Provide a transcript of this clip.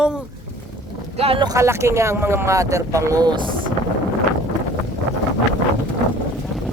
Gaano kalaki nga ang mga mother bangus.